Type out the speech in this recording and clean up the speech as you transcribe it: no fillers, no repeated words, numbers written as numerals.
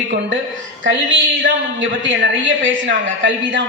கொண்டு கல்வி தான் இங்க பத்தி நிறைய பேசினாங்க. கல்வி தான்.